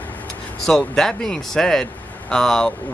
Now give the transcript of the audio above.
So that being said,